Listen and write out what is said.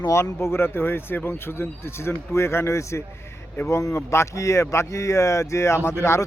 1 বগুড়াতে হয়েছে এবং সিজন 2 এখানে হয়েছে এবং বাকি যে আমাদের আরও।